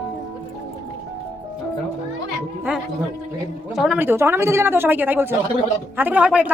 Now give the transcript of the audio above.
হ্যাঁ, চরণামৃত, চরণামৃত দিলে না তো সবাইকে, তাই বলছে। হাতে করে হওয়ার পরে।